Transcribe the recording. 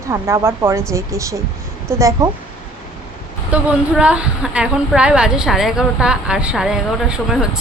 ঠান্ডা আবার পরে যে কি সেই। তো দেখো, তো বন্ধুরা এখন প্রায় বাজে 11:30, আর 11:30টার সময় হচ্ছে।